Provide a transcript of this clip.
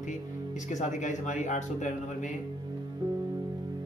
थी। इसके साथ ही गाइस हमारी 893 नंबर में।